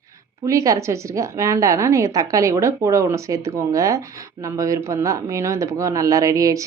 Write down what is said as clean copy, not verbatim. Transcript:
புளி கரைச்சி வச்சுருக்கேன். வேண்டாம்னா நீங்கள் தக்காளி கூட கூட ஒன்று சேர்த்துக்கோங்க, நம்ம விருப்பம்தான். மீனும் இந்த பக்கம் நல்லா ரெடி ஆகிடுச்சு.